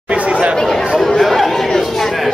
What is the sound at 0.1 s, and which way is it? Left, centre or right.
Chatter, right.